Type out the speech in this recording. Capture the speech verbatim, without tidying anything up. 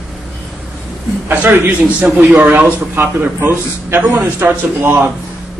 I started using simple U R Ls for popular posts. Everyone who starts a blog